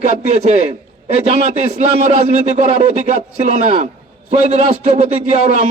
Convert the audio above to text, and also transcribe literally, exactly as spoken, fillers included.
দিয়েছে। এই জামাতে ইসলাম রাজনীতি করার অধিকার ছিল না। শহীদ রাষ্ট্রপতি জিয়াউর রহমান।